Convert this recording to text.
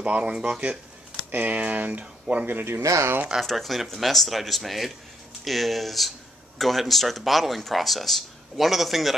Bottling bucket, and what I'm going to do now, after I clean up the mess that I just made, is go ahead and start the bottling process. One other thing that